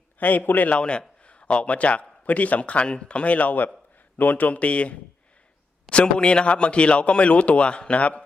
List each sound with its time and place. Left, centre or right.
0.2 s a man's voice: left
0.8 s a man's voice: left